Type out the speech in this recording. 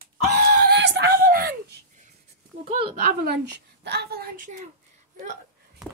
Oh, there's the avalanche! We'll call it the avalanche. The avalanche now.